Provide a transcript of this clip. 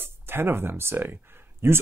10 of them say. Use